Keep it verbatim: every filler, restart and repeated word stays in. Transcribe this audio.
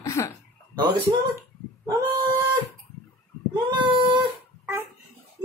Tawag si Mama. Mama! Mama!